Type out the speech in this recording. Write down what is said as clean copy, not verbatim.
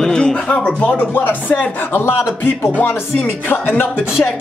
Do I rebuttal what I said? A lot of people want to see me cutting up the check.